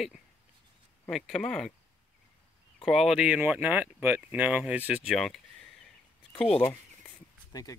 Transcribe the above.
Like, come on. Quality and whatnot, but no, it's just junk. It's cool though. I think I